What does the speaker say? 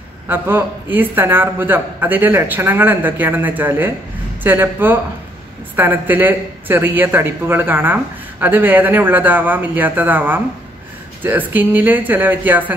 അപ്പോൾ ഈ സ്തനാർബുദം അതിൻ്റെ ലക്ഷണങ്ങൾ എന്തൊക്കെയാണെന്ന് വെച്ചാൽ, ചിലപ്പോൾ സ്തനത്തിൽ ചെറിയ തടിപ്പുകൾ കാണാം. അത് വേദന ഉള്ളതാവാം, ഇല്ലാത്തതാവാം. സ്കിന്നിൽ ചില വ്യത്യാസങ്ങൾ.